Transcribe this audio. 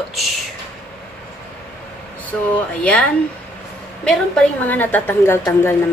So, ayan. Meron pa rin mga natatanggal-tanggal na.